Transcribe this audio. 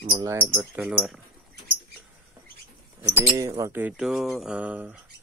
Mulai bertelur. Jadi waktu itu.